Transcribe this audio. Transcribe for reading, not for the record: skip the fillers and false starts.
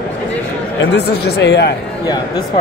And this is just AI. Yeah, this part.